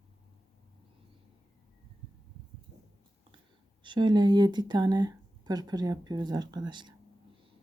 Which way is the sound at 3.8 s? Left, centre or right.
Centre.